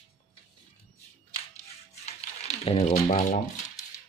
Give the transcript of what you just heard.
Đây là gồm 3 lóng.